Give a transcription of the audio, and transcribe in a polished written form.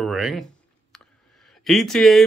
Ring. ETA.